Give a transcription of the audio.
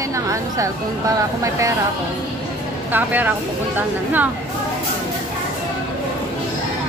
Ng ano, cellphone para kung may pera ako. Kakapera ako pupuntahan na. No?